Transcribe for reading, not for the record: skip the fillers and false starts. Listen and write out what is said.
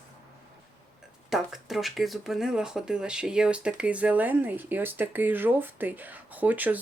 Так, трошки зупинила, ходила ще. Є ось такий зелений і ось такий жовтий. Хочу.